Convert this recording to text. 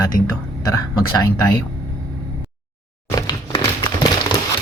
Natin to. Tara, magsaing tayo.